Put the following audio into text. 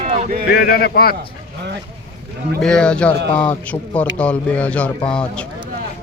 2005. 2005, super તલ 2005.